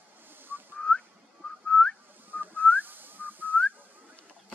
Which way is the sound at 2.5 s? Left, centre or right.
Left.